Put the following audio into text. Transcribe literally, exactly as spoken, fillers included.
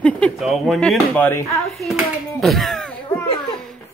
It's all one unit, buddy. I'll see when it runs.